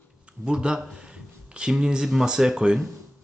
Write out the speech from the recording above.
Burada kimliğinizi bir masaya koyun.